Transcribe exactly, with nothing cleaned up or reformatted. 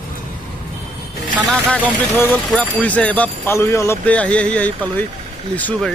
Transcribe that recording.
খানা খাই কমপ্লিট হৈ গ'ল, পূৰা পুৰিছে। এইবাৰ পালোহি, অলপ দেৰি আহি আহি আহি পালোহি লিচুবাৰী।